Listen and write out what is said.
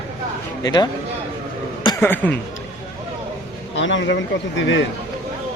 এটা? আমার যখন কত দিবেন?